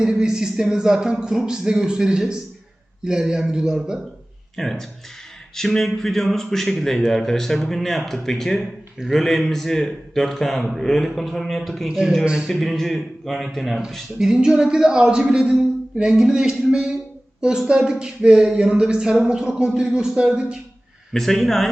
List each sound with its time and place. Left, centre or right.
0.0 s a man's voice: centre
4.5 s a man's voice: centre
5.5 s a sound: centre
5.9 s a man's voice: centre
12.2 s a man's voice: centre
12.5 s a man's voice: centre
21.1 s a man's voice: centre